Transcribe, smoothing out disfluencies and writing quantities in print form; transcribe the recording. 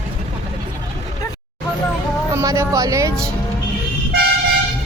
আমাদের কলেজ।